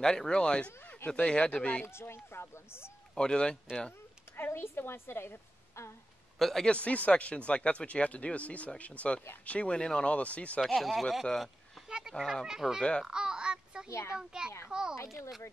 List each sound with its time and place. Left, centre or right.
0.0 s speech: centre
1.9 s a woman's voice: left
3.2 s speech: centre
4.4 s a woman's voice: left
6.3 s a man's voice: centre
6.6 s speech: left
10.6 s speech: centre
11.3 s a sound: centre
12.1 s a child's voice: centre
13.8 s a child's voice: left
14.1 s a child's voice: centre